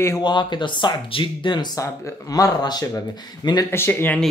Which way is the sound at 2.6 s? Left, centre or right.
Left.